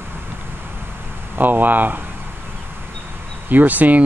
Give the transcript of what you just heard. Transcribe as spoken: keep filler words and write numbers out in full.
Oh wow. You are seeing